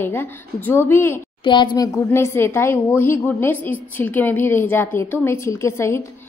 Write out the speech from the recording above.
जो भी प्याज में गुडनेस रहता है वो ही गुडनेस इस छिलके में भी रह जाती है। तो मैं छिलके सहित।